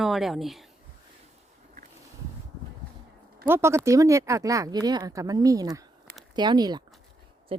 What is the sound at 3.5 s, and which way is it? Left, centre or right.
Speech, centre.